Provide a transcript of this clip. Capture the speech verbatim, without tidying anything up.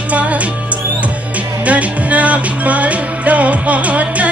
Na naman doon.